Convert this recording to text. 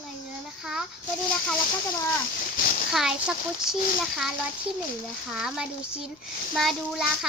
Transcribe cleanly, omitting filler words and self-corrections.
อะไรเยอะนะคะ วันนี้นะคะเราก็จะมา ขายสกุชชี่นะคะล็อตที่1นะคะ มาดูชิ้นมาดูราคา